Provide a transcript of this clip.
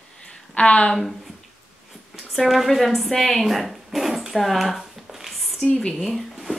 So I remember them saying that the Stevie